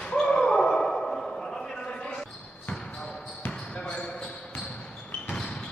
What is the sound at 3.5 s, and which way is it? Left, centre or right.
Basketball bounce, left.